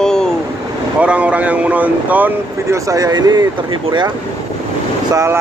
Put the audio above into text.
Orang-orang yang menonton video saya ini terhibur ya. Salam.